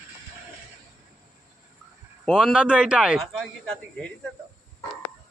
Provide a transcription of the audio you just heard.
কোন দাদু এইটাই।